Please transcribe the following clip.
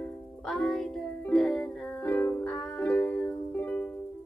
Wider than a mile.